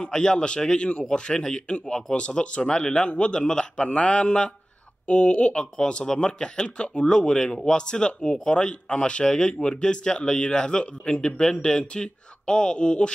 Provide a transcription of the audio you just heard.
Ayaa la sheegay in uu qorsheynhayo in uu aqoonsado Somaliland waddan madax bannaana uu u aqoonsado marka xilka uu la wareego. Waa sida uu qoray ama sheegay wargeyska la yidhaahdo Independent oo uu u.